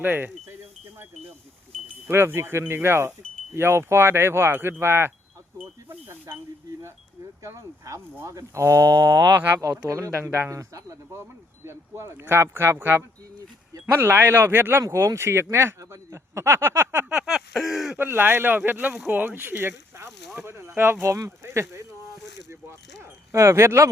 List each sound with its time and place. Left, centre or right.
0.0 s speech: right
2.0 s speech: right
7.4 s speech: right
9.6 s speech: right
11.1 s a sound: right
12.4 s speech: right
15.9 s a sound: right
17.2 s a sound: centre
17.9 s speech: right
23.3 s speech: right